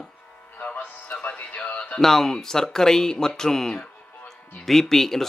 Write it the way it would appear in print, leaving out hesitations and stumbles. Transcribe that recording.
நாம் சர்க்கரை மற்றும் பிபி என்று.